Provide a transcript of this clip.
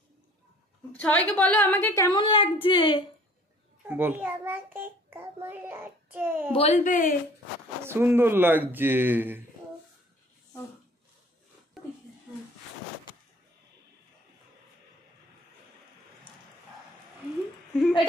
সবাইকে বলো আমাকে কেমন লাগছে। বল। আমাকে কেমন লাগছে? বলবে। সুন্দর লাগছে।